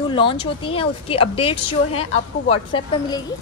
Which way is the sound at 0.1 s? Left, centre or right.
Centre.